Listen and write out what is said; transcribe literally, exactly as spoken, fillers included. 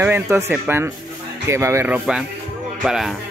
Evento, sepan que va a haber ropa para.